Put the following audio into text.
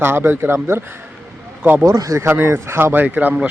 সাহাবায়ে কেরামদের কবর, এখানে সাহাবায়ে কেরামরা।